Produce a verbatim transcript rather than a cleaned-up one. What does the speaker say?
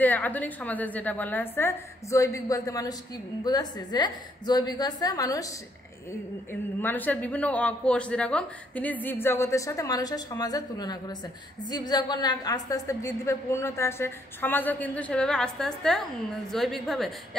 আধুনিক সমাজের যেটা বলা আছে, জৈবিক বলতে মানুষ কি বোঝাচ্ছে যে জৈবিক আছে মানুষ, মানুষের বিভিন্ন কোষ, যেরকম তিনি জীব জগতের সাথে মানুষের সমাজের তুলনা করেছেন। জীব যখন আস্তে আস্তে বৃদ্ধি পায়, পূর্ণতা আসে, সমাজও কিন্তু সেভাবে আস্তে আস্তে জৈবিকভাবে।